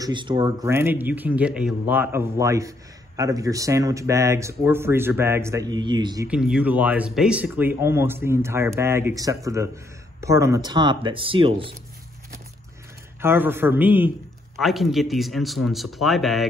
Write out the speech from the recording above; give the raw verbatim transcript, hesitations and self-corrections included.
Store. Granted, you can get a lot of life out of your sandwich bags or freezer bags that you use. You can utilize basically almost the entire bag except for the part on the top that seals. However, for me, I can get these insulin supply bags.